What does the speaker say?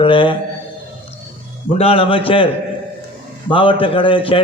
முன்னாள் அமைச்சர் மாவட்ட கழக.